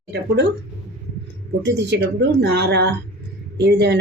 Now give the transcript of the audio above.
పొట్టు తీసేటప్పుడు నార ఏ విధమైన.